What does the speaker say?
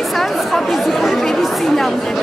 ან სხვა ფიზიკური პირის წინააღმდეგ.